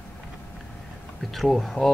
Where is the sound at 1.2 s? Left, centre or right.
Centre.